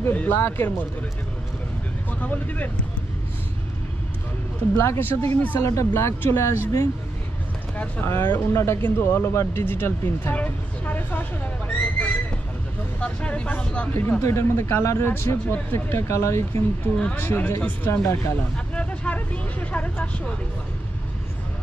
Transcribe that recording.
ব্ল্যাকের মধ্যে, তো ব্ল্যাকের সাথে কিন্তু স্যালোয়ারটা ব্ল্যাক চলে আসবে, আর ওড়নাটা কিন্তু all over digital print থাকবে। কিন্তু এটার মধ্যে কালার রয়েছে, প্রত্যেকটা কালারই কিন্তু হচ্ছে যে স্ট্যান্ডার্ড কালার। আপনারা তো 350 450।